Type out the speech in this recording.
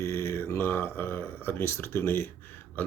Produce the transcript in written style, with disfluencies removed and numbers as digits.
На адміністративний.